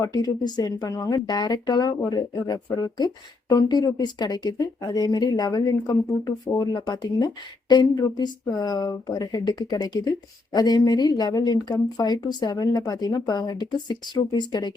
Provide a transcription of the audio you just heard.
40 rupees earn பண்ணுவாங்க. டைரெக்டாக ஒரு ரெஃபருக்கு 20 ருபீஸ் கிடைக்கிது. அதேமாரி level income 2 to 4இல் பார்த்தீங்கன்னா 10 ருபீஸ் பர் ஹெட்டுக்கு கிடைக்கிது. அதேமாரி level income 5 to 7இல் பார்த்தீங்கன்னா பர் ஹெட்டுக்கு 6 ருபீஸ் கிடைக்கிது.